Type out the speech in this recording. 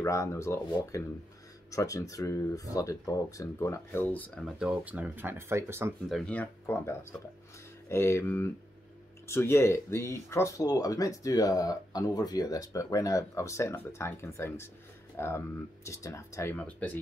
Ran, there was a lot of walking and trudging through flooded bogs and going up hills, and my dog's now trying to fight with something down here. Come on, Bella, stop it. So yeah, the Crossflow, I was meant to do an overview of this, but when I was setting up the tank and things, just didn't have time. I was busy.